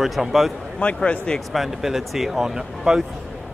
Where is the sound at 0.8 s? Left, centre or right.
Left.